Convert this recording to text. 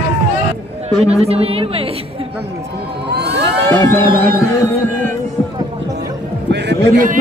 No sé si voy a ir, güey. Pasa Dante.